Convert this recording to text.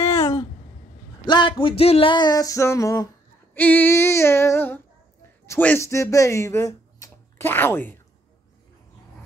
Like we did last summer. Yeah. Twist it, baby. Cowie.